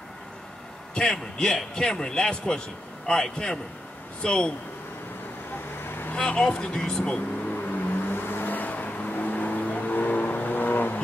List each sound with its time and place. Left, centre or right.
0.9 s speech: centre
5.9 s vehicle: left
6.1 s speech: centre
7.6 s vehicle: left